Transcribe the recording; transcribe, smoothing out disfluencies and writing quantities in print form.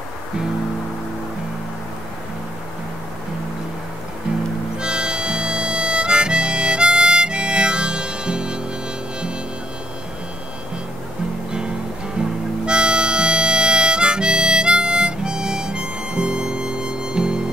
(no speech)